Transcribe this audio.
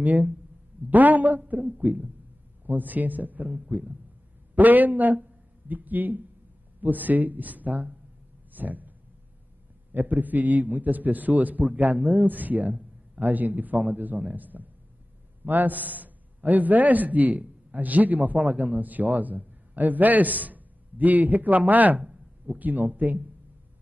Durma tranquila, consciência tranquila, plena de que você está certo. É preferível, muitas pessoas por ganância agem de forma desonesta. Mas, ao invés de agir de uma forma gananciosa, ao invés de reclamar o que não tem,